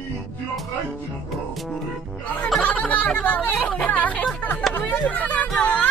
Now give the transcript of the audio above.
Bababa na kami. Kuya, kuya.